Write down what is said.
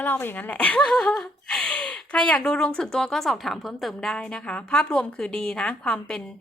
เล่าไปอย่างนั้นแหละ ใครอยากดูดวงส่วนตัวก็สอบถามเพิ่มเติมได้นะคะ ภาพรวมคือดีนะ ความเป็น